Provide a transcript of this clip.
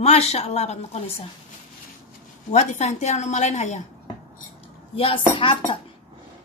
Maasha Allah baad noqonaysaa. Waad ifahanteen aan u malaynhayaa, yaa asxaabta.